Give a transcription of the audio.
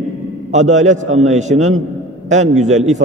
Adalet anlayışının en güzel ifadesi.